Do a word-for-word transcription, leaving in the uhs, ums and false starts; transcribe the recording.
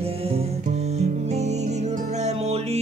Mil remolinos.